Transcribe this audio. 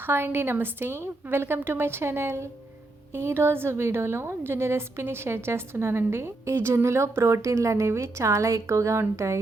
Hi అండి, నమస్తే. Welcome to my channel. ఈరోజు వీడియోలో జున్ను రెసిపీని షేర్ చేస్తున్నానండి. ఈ జున్నులో ప్రోటీన్లు అనేవి చాలా ఎక్కువగా ఉంటాయి.